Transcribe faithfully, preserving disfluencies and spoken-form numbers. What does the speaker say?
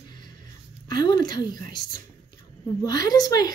I want to tell you guys, why does my